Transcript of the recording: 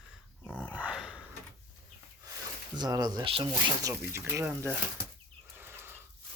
O. Zaraz jeszcze muszę zrobić grzędę.